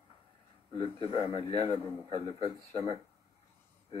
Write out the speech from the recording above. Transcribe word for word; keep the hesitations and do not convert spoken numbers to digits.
اللي بتبقى مليانة بمخلفات السمك.